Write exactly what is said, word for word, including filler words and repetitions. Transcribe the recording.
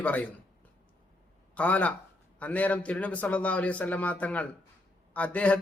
പറയുന്നു. ഖാല, അന്നേരം തിരുനബി സല്ലല്ലാഹു അലൈഹി വസല്ലമ തങ്ങൾ അദ്ദേഹം.